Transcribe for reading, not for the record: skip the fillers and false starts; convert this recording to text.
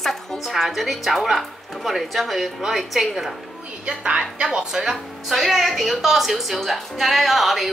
塞好，搽咗啲酒啦，咁我哋將佢攞去蒸噶啦。熱一大一鑊水啦，水咧一定要多少少嘅，點解咧？因為我哋要。